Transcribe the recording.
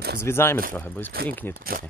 Zwiedzajmy trochę, bo jest pięknie tutaj.